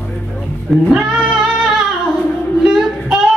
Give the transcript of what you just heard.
And I look.